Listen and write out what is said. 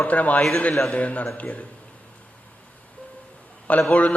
പ്രവർത്തനമായിരുന്നില്ല അദ്ദേഹം നടത്തിയത്. പലപ്പോഴും.